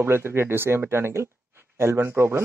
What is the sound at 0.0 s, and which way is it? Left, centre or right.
Speech, right.